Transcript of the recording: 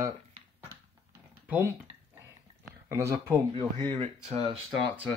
Pump, and as I pump, you'll hear it start to